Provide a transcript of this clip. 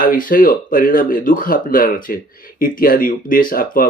વિષયો પરિણામે દુઃખ આપનારા છે ઇત્યાદિ ઉપદેશ આપવા.